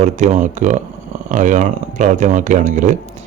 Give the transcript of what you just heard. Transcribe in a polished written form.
പ്രാവർത്തികമാക്കുകയാണെങ്കിൽ.